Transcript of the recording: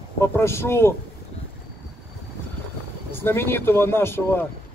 Попрошу знаменитого нашего